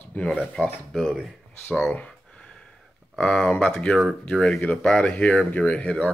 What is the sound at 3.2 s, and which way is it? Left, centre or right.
Speech, left.